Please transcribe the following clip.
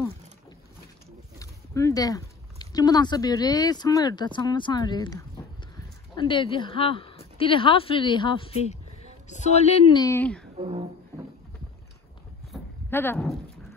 འདི། གཅིན་པ་བཏང་ས་བོད་རེད། ཚང་མ་ཡོད་ད། ཚང་མ་ཚང་ཡོད་རེད་ད། འདི་འདི་ཧ། འདི་རེད་ཧ་ཧྥི་རེད་ཧ་ཧྥི། སོ་ལེན་ནི། ལ་ད།